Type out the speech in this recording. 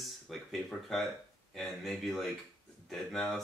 Like Papercut, and maybe like Deadmau5.